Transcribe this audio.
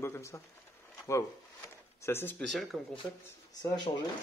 Comme ça. Waouh. C'est assez spécial comme concept. Ça a changé.